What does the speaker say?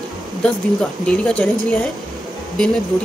10 दिन का डेली का चैलेंज लिया है। दिन में रोटी।